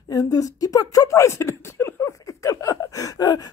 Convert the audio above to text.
And this Deepak Chopra is in it. You know?